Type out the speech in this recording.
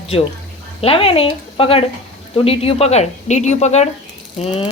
જો, લાવે ને, પકડ તું, ડીટીયુ પકડ, ડીટીયુ પકડ.